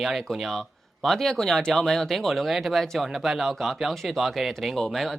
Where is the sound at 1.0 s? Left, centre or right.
Centre.